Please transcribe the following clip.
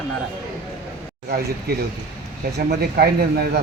आहे. आयोजित केले होते, त्याच्यामध्ये काय निर्णय झाला?